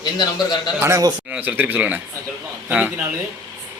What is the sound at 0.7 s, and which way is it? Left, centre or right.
Speech, right.